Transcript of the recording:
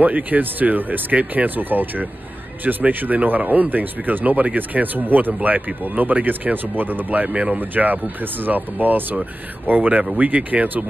Want your kids to escape cancel culture, just make sure they know how to own things, because nobody gets canceled more than black people. Nobody gets canceled more than the black man on the job who pisses off the boss or whatever. We get canceled.